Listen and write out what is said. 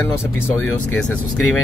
En los episodios que se suscriben.